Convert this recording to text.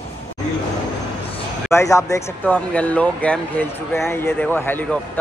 Guys आप देख सकते हो हम लोग गेम खेल चुके हैं। ये देखो हेलीकॉप्टर।